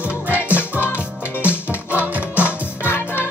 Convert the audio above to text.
数位苹果，我。